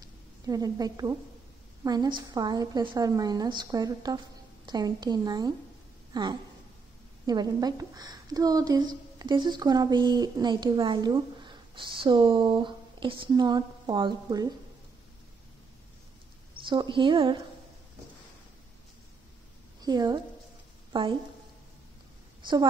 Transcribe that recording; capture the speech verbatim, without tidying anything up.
Divided by two minus five plus or minus square root of seventy-nine i divided by two. Though this this is gonna be negative value, so it's not possible. So here here pi, so.